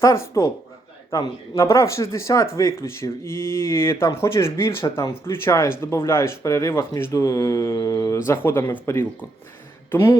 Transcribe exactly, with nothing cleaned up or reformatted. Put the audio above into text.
Старт-стоп. Там набрав шістдесят, виключив. І там хочеш більше, там включаєш, додаєш в переривах між е, заходами в парілку. Тому.